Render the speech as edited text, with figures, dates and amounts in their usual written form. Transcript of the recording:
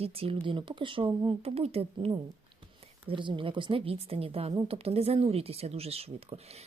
Цією людиною. Поки що побудьте, ну, зрозуміло, якось на відстані, да, ну, тобто не занурюйтеся дуже швидко.